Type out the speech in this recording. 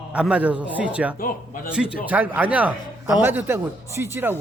안 맞아서 스위치야. 떡 맞았는데 떡. 스위치 잘 아니야. 안 맞았다고 스위치라고.